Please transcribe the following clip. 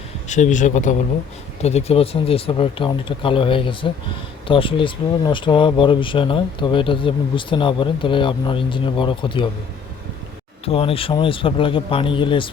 সেই বিষয়ে কথা বলবো। তো দেখতে পাচ্ছেন যে স্পার্ক প্লাগটা অনেকটা কালো হয়ে গেছে। তো আসলে স্পার্ক প্লাগ নষ্ট হওয়া বড় বিষয় নয়, তবে এটা যদি আপনি বুঝতে না পারেন তাহলে আপনার ইঞ্জিনের বড় ক্ষতি হবে। তো অনেক সময় স্পার্ক প্লাগে পানি গেলে।